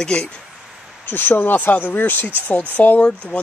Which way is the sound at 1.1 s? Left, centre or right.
Left.